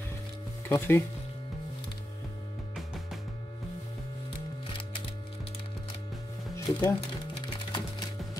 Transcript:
Coffee. Sugar.